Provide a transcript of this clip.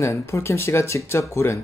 폴킴 씨가 직접 고른